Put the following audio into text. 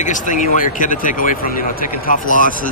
Biggest thing you want your kid to take away from, taking tough losses.